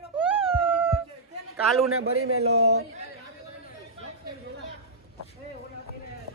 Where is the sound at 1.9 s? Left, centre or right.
Right.